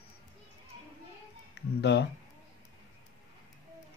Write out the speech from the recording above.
The.